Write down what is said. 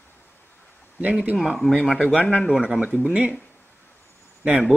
දැන් ඉතින් මේ මට උගන්වන්න ඕනකම තිබුණේ දැන්.